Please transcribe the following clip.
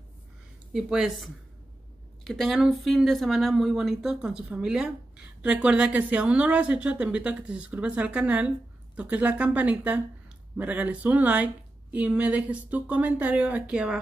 Y pues, que tengan un fin de semana muy bonito con su familia. Recuerda que si aún no lo has hecho, te invito a que te suscribas al canal, toques la campanita, me regales un like y me dejes tu comentario aquí abajo.